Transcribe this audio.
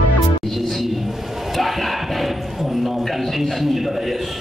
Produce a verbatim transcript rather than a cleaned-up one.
Jésus. Toka Au nom de Jésus. katika jina la Yesu.